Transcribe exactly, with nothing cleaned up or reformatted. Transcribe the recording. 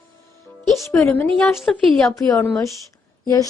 İş bölümünü yaşlı fil yapıyormuş. Yaşlı.